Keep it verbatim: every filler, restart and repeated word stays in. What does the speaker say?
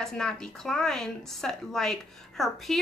Has not declined like her peers.